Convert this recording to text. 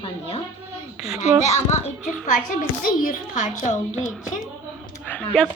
Yapamıyor. Genelde ama 300 parça, bizde 100 parça olduğu için. Ya.